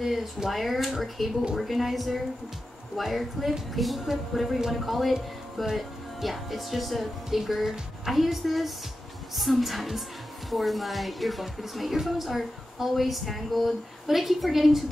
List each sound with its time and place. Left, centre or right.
0.0 s speech: centre